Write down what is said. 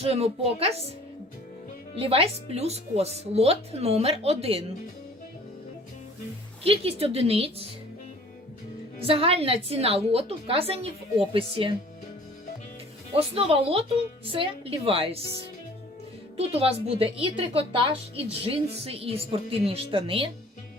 Продовжуємо показ Levi's Plus COS, лот номер 1. Кількість одиниць. Загальна ціна лоту вказані в описі. Основа лоту — це Levi's. Тут у вас буде і трикотаж, і джинси, і спортивні штани.